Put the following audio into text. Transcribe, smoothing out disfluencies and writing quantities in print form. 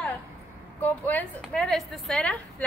Como puedes ver, esta es cera.